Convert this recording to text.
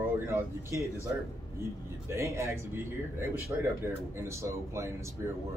You know, your kid deserved it. They ain't asked to be here. They was straight up there in the soul plane in the spirit world.